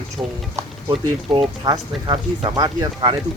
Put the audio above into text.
ชงโปรตีนโปรพลัสนะครับที่สามารถที่จะทานได้ทุก